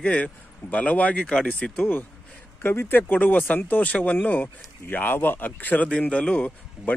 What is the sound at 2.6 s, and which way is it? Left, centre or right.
Speech, left.